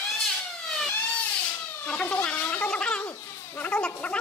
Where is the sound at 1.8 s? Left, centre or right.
Left.